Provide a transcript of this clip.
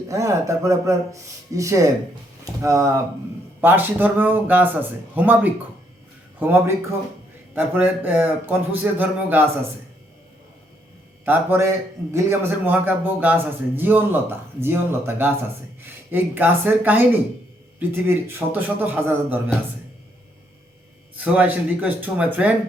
হ্যাঁ, তারপরে আপনার ইসে পার্সি ধর্মেও গাছ আছে, হোমাবৃক্ষ, হোমাবৃক্ষ। তারপরে কনফুসিয়াস ধর্মেও গাছ আছে। তারপরে গিলগামেশের মহাকাব্য গাছ আছে, জীবনলতা, জীবনলতা গাছ আছে। এই গাছের কাহিনী পৃথিবীর শত শত হাজার হাজার ধর্মে আছে। So I shall request to my friend.